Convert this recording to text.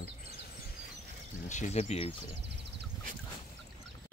And she's a beauty.